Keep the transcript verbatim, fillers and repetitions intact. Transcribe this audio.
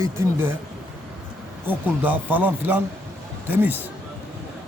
Eğitimde, okulda falan filan temiz.